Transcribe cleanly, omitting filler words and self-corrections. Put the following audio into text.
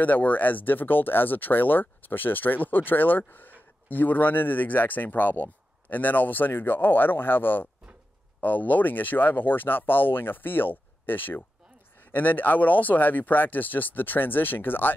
That were as difficult as a trailer, especially a straight load trailer, you would run into the exact same problem. And then all of a sudden you would go, oh, I don't have a loading issue. I have a horse not following a feel issue. And then I would also have you practice just the transition, because